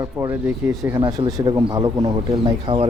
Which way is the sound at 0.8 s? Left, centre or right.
Right.